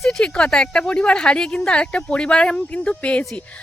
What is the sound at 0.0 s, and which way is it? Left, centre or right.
Speech, centre.